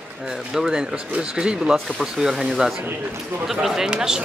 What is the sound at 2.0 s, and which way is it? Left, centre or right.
Speech, centre.